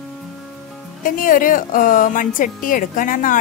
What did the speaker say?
ഇനി ഒരു മൺചട്ടി എടുക്കാം. ഞാൻ